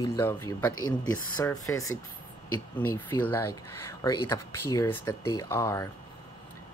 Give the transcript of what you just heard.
Love you, but in the surface, it may feel like, or it appears that they are.